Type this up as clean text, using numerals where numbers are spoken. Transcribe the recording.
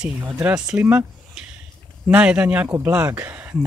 I odraslima na jedan jako blag.